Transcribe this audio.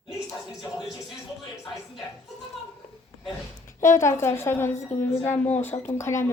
Ne isterseniz yapabileceksiniz bu büyük sayesinde. Evet arkadaşlar, gördüğünüz gibi birden Microsoft'un kalem.